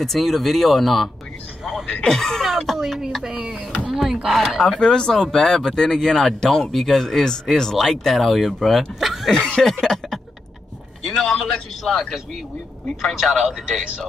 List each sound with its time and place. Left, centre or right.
0.0 s speech: centre
1.6 s music: centre
2.0 s speech: centre
3.3 s speech: centre
4.6 s speech: centre
9.3 s speech: centre
9.7 s a sound: centre
11.1 s speech: centre